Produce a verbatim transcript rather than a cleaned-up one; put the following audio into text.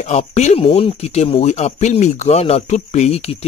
Anpil moun ki te mouri, anpil migran nan tout peyi ki te.